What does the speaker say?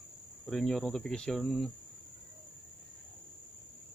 Ring your notification.